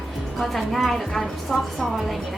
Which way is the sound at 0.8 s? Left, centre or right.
Centre.